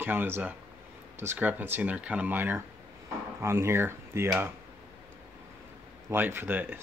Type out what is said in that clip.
Count as a discrepancy, and they're kind of minor on here. The light for the